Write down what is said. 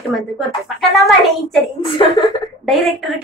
Month ಕೊರ್ಪೆ ಪಕ್ಕ ನಮ್ಮನೆ ಇಂಚನೆ director.